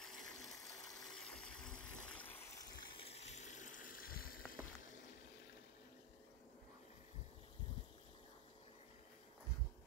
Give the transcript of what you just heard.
(no speech)